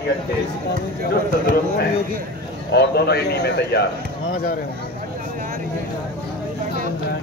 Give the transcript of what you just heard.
अच्छे चुस्त दुरुस्त हैं और दोनों ही टीमें तैयार हैं। कहाँ जा रहे हैं?